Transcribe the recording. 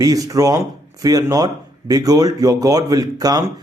Be strong, fear not, behold, your God will come.